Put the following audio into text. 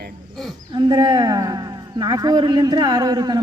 ಅಂದ್ರೆ 4:30ಲಿಂತ್ರ 6:30 ತನಕ.